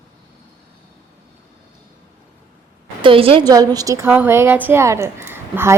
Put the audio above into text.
তো এই যে জল মিষ্টি খাওয়া হয়ে গেছে, আর ভাই।